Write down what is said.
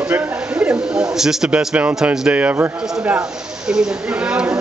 Is this the best Valentine's Day ever? Just about. Give me the.